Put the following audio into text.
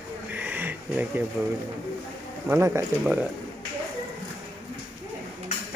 Ini lagi apa? Mana Kak, coba Kak?